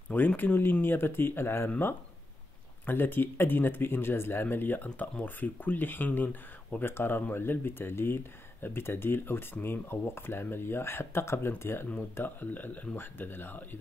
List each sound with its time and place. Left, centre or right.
0.4 s speech: left